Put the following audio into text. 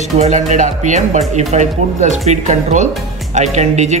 1200 RPM, but if I put the speed control, I can digitally